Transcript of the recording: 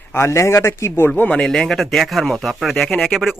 আর লেহেঙ্গাটা কি বলবো, মানে লেহেঙ্গাটা দেখার মতো। আপনারা দেখেন একেবারে।